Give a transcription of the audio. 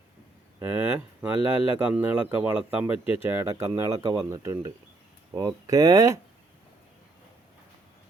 നല്ല നല്ല കന്നുകളൊക്കെ വളർത്താൻ പറ്റിയ ചേടക്കന്നുകളൊക്കെ വന്നിട്ടുണ്ട്. ഓക്കേ.